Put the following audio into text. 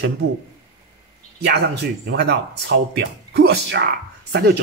全部压上去，有没有看到？超屌！哇塞，369。